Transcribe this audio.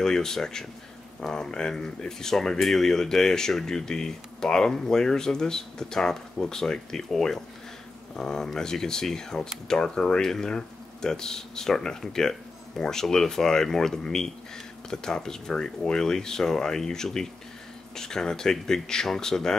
Paleosection. And if you saw my video the other day, I showed you the bottom layers of this. The top looks like the oil. As you can see how it's darker right in there. That's starting to get more solidified, more of the meat. But the top is very oily, so I usually just kind of take big chunks of that.